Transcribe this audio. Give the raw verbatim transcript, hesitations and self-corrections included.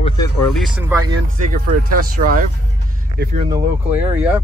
With it, or at least invite you in to take it for a test drive if you're in the local area.